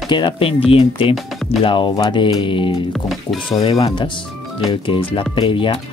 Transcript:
Queda pendiente la ova del concurso de bandas, que es la previa.